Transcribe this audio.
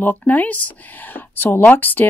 Look nice. So lock stitch.